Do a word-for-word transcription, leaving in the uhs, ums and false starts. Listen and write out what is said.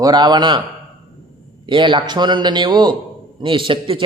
ఓ రావణ, ఏ లక్ష్మణుణ్ణి నీవు నీ శక్తి.